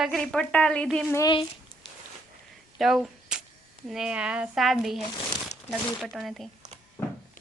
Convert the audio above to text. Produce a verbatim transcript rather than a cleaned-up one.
લગરી પટ્ટા લીધી મેં તો ને આ સાદી હે, લગરી પટ્ટો નથી.